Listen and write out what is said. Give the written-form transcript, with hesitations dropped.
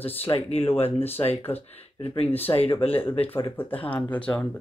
It's slightly lower than the side because you have to bring the side up a little bit for to put the handles on. But